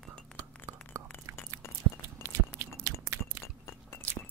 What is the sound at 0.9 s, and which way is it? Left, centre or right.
Whispering, right.